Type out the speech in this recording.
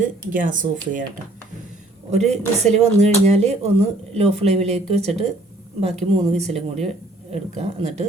Gas off ചെയ്യാം കേട്ടോ. ഒരു വിസിൽ വന്നു കഴിഞ്ഞാൽ ഒന്ന് ലോ ഫ്ലെയിമിലേക്ക് വെച്ചിട്ട് ബാക്കി 3 വിസിലും കൂടി എടുക്കുക. എന്നിട്ട്.